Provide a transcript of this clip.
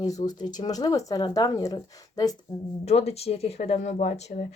Зустрічі. Можливо, це давні десь родичі, яких ви давно бачили.